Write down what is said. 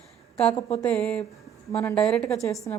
కాకపోతే మనం డైరెక్ట్గా చేస్తున్న.